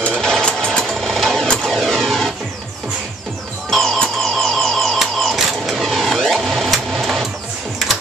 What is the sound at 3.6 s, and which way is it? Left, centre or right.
Music, centre.